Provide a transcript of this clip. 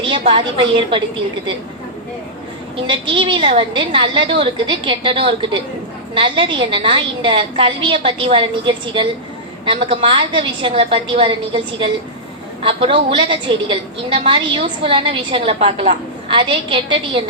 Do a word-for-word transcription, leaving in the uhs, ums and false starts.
பெரிய பாதிப்பை ஏற்படுத்தி இருக்குது. இந்த டிவியில் வந்து நல்லதும் இருக்குது, கெட்டதும் இருக்குது. நல்லது என்னென்னா, இந்த கல்வியை பற்றி வர நிகழ்ச்சிகள், நமக்கு மார்க்க விஷயங்களை பற்றி வர நிகழ்ச்சிகள், அப்புறம் உலக செய்திகள், இந்த மாதிரி யூஸ்ஃபுல்லான விஷயங்களை பார்க்கலாம். அதே கெட்டது என்ன?